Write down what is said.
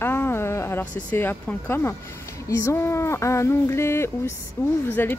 Alors c'est ca.com. Ils ont un onglet où vous allez